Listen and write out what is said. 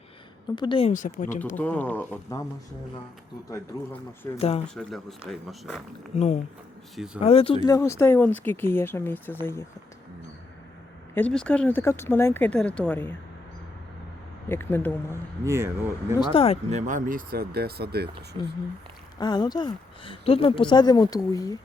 Ну, подивимося потім. Ну то одна машина, тут й друга машина, і ще для гостей машина. Ну. Всі Але тут для гостей вон скільки є ще місця заїхати. Ну. Я тобі скажу, не така тут маленька територія, як ми думали. Ні, ну нема, Достатньо. нема місця, де садити щось. Угу. А, ну так. Тут ми посадимо туї.